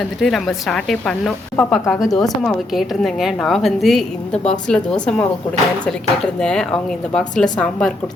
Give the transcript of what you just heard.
வந்துட்டு நம்ம ஸ்டார்ட்டே பண்ணோம். பாப்பாக்காக தோசை மாவு கேட்டிருந்தேங்க. நான் வந்து இந்த பாக்ஸில் தோசை மாவு கொடுங்கன்னு சொல்லி கேட்டிருந்தேன். அவங்க இந்த பாக்ஸில் சாம்பார்.